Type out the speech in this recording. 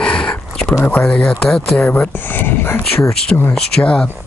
That's probably why they got that there, but I'm sure it's doing its job.